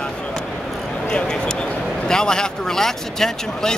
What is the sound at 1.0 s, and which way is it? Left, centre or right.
A man's voice, centre.